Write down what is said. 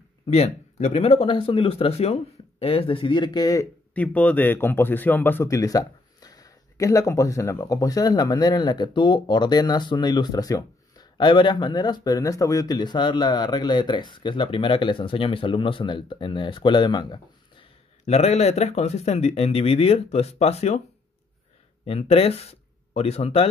Bien, lo primero cuando haces una ilustración es decidir qué tipo de composición vas a utilizar. ¿Qué es la composición? La composición es la manera en la que tú ordenas una ilustración. Hay varias maneras, pero en esta voy a utilizar la regla de 3, que es la primera que les enseño a mis alumnos en la escuela de manga. La regla de 3 consiste en dividir tu espacio en 3 horizontal.